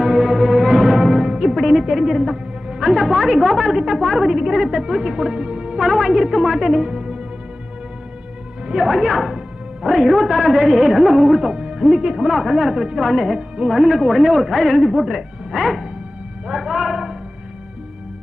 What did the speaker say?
இப்படின்னு தெரிஞ்சிருந்தா அந்த பாவி கோபால் கிட்ட பார்வதி விக்கிரகத்தை தூக்கி கொடுத்து பணம் வாங்கியிருக்க மாட்டேனே. வர 26ஆம் தேதி நல்ல முகூர்த்தம். அன்னைக்கே கமலா கல்யாணத்தை வச்சுக்கலான்னு உங்க அண்ணனுக்கு உடனே ஒரு காயில் எழுதி போட்டுரு.